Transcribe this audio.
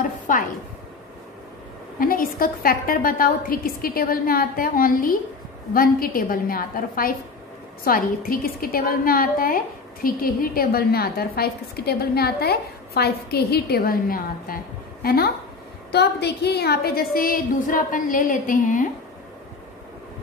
और 5, है ना। इसका फैक्टर बताओ, 3 किसके टेबल में आता है? ओनली 1 के टेबल में आता है। और 5, सॉरी 3 किसके टेबल में आता है? 3 के ही टेबल में आता है। और 5 किसके टेबल में आता है? 5 के ही टेबल में आता है, है ना। तो अब देखिए यहाँ पे जैसे दूसरा अपन ले लेते हैं।